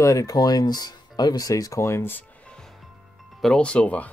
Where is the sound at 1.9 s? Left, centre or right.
Left.